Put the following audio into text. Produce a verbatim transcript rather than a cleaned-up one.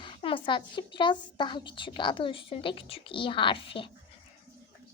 Ama sadece biraz daha küçük. Adı üstünde küçük i harfi.